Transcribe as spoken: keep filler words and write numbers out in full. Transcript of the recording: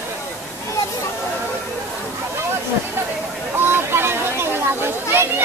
Oh, parece que la despierta.